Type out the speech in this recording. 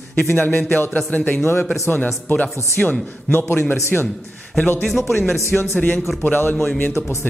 Y finalmente a otras 39 personas por afusión, no por inmersión. El bautismo por inmersión sería incorporado al movimiento posterior.